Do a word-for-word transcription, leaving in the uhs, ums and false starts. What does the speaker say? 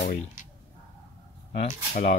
Đó, thòi lòi.